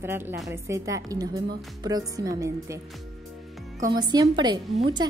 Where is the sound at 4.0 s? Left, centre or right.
Centre.